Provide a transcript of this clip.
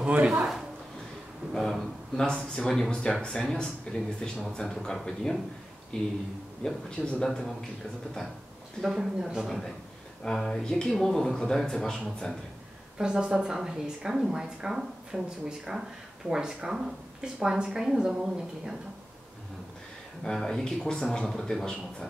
Говоріть. У нас сьогодні в гостях Ксенія з лінгвістичного центру Carpe Diem, і я б хотів задати вам кілька запитань. Доброго дня, Руслан. Добрий день. Які мови викладаються в вашому центрі? Перш за все, це англійська, німецька, французька, польська, іспанська і на замовлення клієнта. Мгм. Які курси можна пройти в вашому центрі?